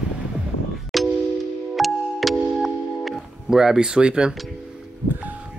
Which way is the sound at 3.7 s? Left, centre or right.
Right.